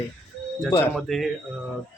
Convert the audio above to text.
ज्याच्यामध्ये.